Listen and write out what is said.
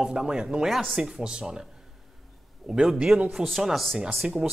da manhã. Não é assim que funciona. O meu dia não funciona assim. Assim como o